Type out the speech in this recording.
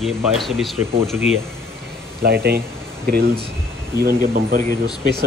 ये बाहर से भी स्ट्रिप हो चुकी है, लाइटें, ग्रिल्स, इवन के बम्पर के जो स्पेसर।